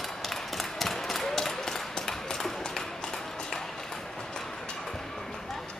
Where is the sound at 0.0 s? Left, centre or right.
Centre.